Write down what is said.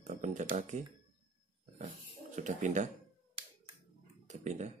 Kita pencet lagi. Nah, sudah pindah. Sudah pindah.